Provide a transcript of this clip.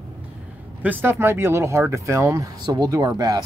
This stuff might be a little hard to film, so we'll do our best.